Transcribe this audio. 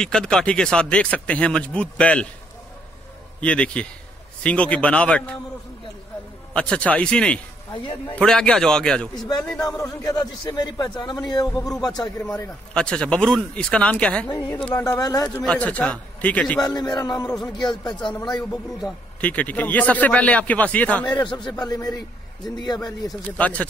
कद काठी के साथ देख सकते हैं मजबूत बैल। ये देखिए सींगों की बनावट। अच्छा, इसी नहीं, थोड़े आगे आ जाओ, आगे आ जाओ। इस बैल ने नाम रोशन किया था जिससे मेरी पहचान बनी है, वो बबरू बादशाह के मारेगा। अच्छा, बबरू इसका नाम क्या है? नहीं, ये तो लांडा बैल है जो मेरे। अच्छा, ठीक है, इस बैल ने मेरा नाम रोशन किया, पहचान बनाई, वो बबरू था। ठीक है, ठीक है। ये सबसे पहले आपके पास ये था? मेरे सबसे पहले मेरी जिंदगी बैल ये सबसे पहले। अच्छा।